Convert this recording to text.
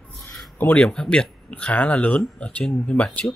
Có một điểm khác biệt khá là lớn ở trên phiên bản trước.